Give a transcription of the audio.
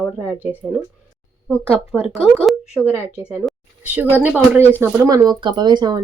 Powder add చేశాను. ఒక cup వరకు షుగర్ యాడ్ చేశాను. షుగర్ని పౌడర్ చేసినప్పుడు మనం ఒక కప్ వేసామంటే.